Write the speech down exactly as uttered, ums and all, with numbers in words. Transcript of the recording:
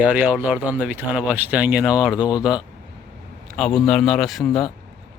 Diğer yavrulardan da bir tane başlayan gene vardı. O da bunların arasında.